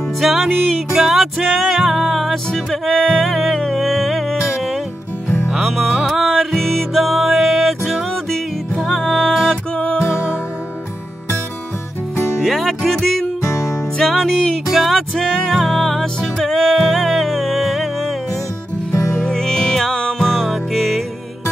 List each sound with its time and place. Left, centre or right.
0.2 s music: centre
1.4 s music: centre
2.5 s music: centre
5.5 s music: centre
12.4 s music: centre
13.4 s music: left
13.9 s music: centre
19.1 s music: centre